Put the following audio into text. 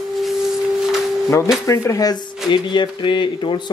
Now this printer has ADF tray. It also